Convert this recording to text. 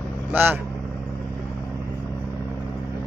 Va.